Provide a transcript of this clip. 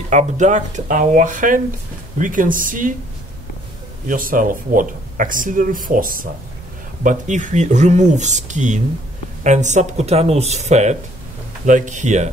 Abduct our hand, we can see yourself what? Axillary fossa. But if we remove skin and subcutaneous fat, like here,